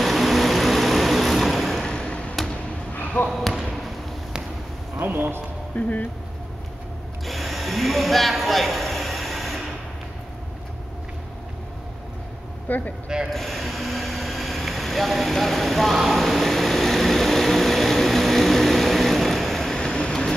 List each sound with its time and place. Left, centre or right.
0.0 s vehicle: centre
1.9 s a sound: centre
2.9 s basketball bounce: left
3.3 s basketball bounce: centre
4.9 s a sound: right
5.8 s speech: left
7.2 s a sound: centre
12.6 s speech: left
13.3 s mechanisms: centre
19.8 s vehicle: centre